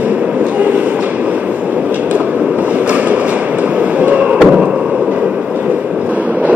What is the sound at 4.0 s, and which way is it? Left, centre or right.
Fireworks, right.